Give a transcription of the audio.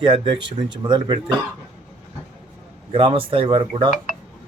అధ్యక్షుడి నుంచి మొదలు పెడితే గ్రామస్థాయి వరకు కూడా.